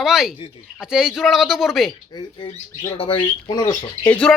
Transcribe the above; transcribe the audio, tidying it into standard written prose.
ভাই। জি। আচ্ছা, এই জোড়াটা কত পড়বে? এই জোড়াটা ভাই 1500। এই জোড়া।